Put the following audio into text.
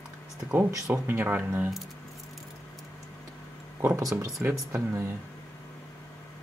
Стекло у часов минеральное. Корпус и браслет стальные.